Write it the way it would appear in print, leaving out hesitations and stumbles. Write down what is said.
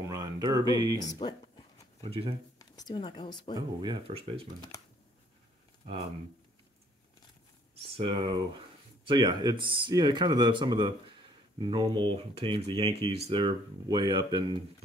Run Derby. Ooh, split. What'd you say? It's doing like a whole split. Oh, yeah, first baseman. So yeah, it's kind of some of the normal teams. The Yankees, they're way up in